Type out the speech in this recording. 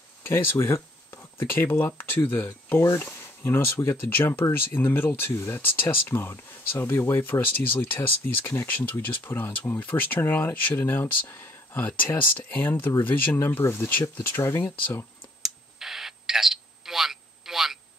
Okay, so we hook the cable up to the board. You notice we got the jumpers in the middle too. That's test mode. So that'll be a way for us to easily test these connections we just put on. So when we first turn it on, it should announce test and the revision number of the chip that's driving it. So test 1, 1.